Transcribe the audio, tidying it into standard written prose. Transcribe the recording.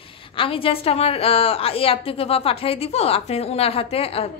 আমি জাস্ট আমার এই আত্মীয়কে বা পাঠিয়ে দিব, আপনি ওনার হাতে।